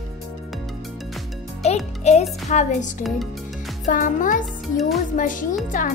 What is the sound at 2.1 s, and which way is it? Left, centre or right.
Speech, left.